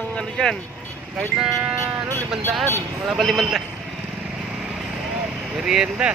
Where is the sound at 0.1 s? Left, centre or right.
Centre.